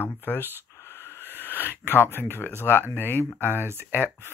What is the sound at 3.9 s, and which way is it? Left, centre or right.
Speech, left.